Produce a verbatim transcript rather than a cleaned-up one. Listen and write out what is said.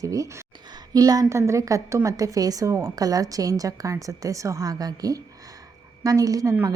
ಇಲ್ಲ ಅಂತಂದರೆ ಕತ್ತು ಮತ್ತು ಫೇಸು ಕಲರ್ ಚೇಂಜಾಗಿ ಕಾಣಿಸುತ್ತೆ. ಸೊ ಹಾಗಾಗಿ ನಾನಿಲ್ಲಿ ನನ್ನ ಮಗಳ.